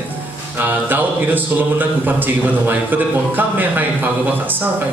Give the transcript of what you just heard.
Daud ino Solomonna ku·patigipa donga. Ikode bon·kame hai pagipa ka·sapae.